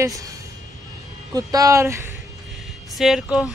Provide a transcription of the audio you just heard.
कुत्ता और शेर को।